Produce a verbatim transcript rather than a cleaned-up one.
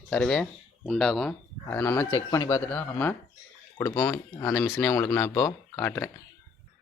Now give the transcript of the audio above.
கருவே உண்டாகும். அதை நம்ம செக் பண்ணி பார்த்துட்டு தான் நம்ம கொடுப்போம். அந்த மிஷினே உங்களுக்கு நான் இப்போது காட்டுறேன்.